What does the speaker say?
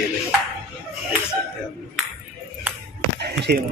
देख सकते हैं आप।